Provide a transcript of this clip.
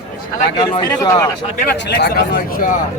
টাকা 900, টাকা 900।